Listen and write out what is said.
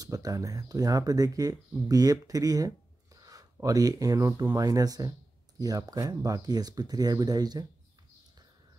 बताना है। तो यहाँ पे देखिए BF3 है और ये NO2- है, ये आपका है, बाकी sp3 hybridized है।